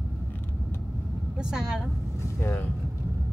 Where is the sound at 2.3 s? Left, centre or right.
Left.